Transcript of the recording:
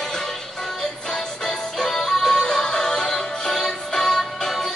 And touch the sky. Can't stop.